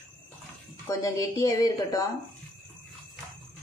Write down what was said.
கொஞ்சம் கெட்டியாகவே இருக்கட்டும்.